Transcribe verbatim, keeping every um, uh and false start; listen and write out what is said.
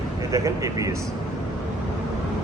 এই দেখেন এবিএস।